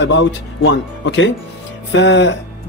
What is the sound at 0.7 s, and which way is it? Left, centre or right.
A man's voice, left.